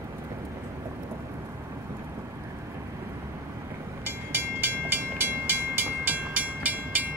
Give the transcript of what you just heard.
(no speech)